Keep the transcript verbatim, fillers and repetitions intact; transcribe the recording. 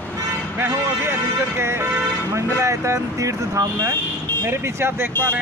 मैं हूँ अभी अलीगढ़ के मंगलायतन तीर्थ धाम में। मेरे पीछे आप देख पा रहे हैं।